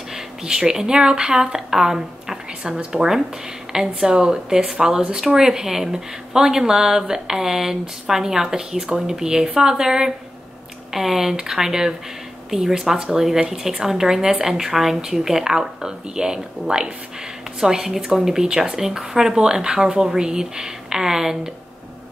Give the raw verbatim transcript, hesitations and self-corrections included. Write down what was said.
The straight and narrow path um, after his son was born. And so this follows the story of him falling in love and finding out that he's going to be a father and kind of the responsibility that he takes on during this and trying to get out of the gang life. So I think it's going to be just an incredible and powerful read, and